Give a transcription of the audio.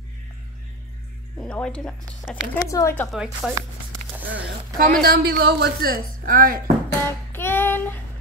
No, I do not. I think it's like a brake part. Comment down below what's this. All right. Back in.